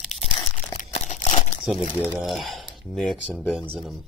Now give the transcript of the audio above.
Tend to get nicks and bends in them.